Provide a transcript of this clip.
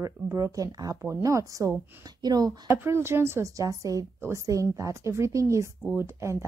broken up or not. So, you know, Apryl Jones was just saying that everything is good and